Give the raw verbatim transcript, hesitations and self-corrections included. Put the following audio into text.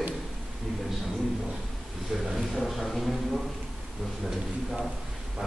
Mi pensamiento y que organiza los argumentos, los clarifica.